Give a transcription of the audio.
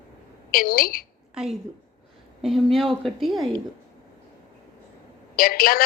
ఎన్ని? 5. నెహెమ్యా 1:5. ఎట్లా?